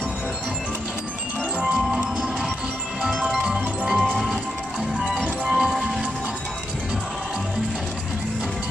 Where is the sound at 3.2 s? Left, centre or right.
Centre.